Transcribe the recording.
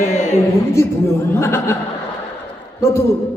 연기 뭐야? 나도.